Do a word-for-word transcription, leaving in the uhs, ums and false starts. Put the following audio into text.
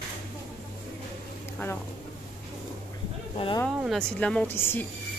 Alors, voilà, on a aussi de la menthe ici.